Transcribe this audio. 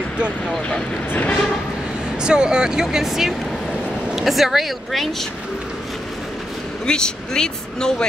Don't know about it. So you can see the rail branch which leads nowhere.